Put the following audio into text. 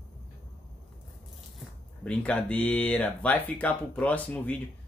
Brincadeira, vai ficar pro próximo vídeo.